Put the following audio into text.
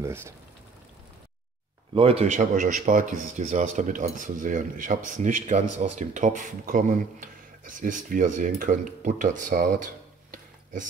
Lässt. Leute, ich habe euch erspart, dieses Desaster mit anzusehen. Ich habe es nicht ganz aus dem Topf bekommen. Es ist, wie ihr sehen könnt, butterzart. Es